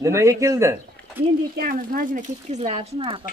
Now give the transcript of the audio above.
Nima ekildi? Endi ekamiz, majma tekkizlab shunaqa.